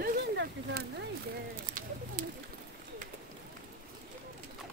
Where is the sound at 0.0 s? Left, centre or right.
Right.